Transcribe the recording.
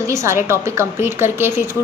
सारे topic complete करके फिर।